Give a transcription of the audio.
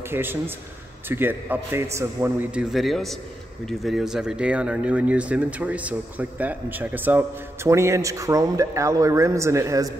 Notifications to get updates of when we do videos. We do videos every day on our new and used inventory, so click that and check us out. 20-inch chromed alloy rims, and it has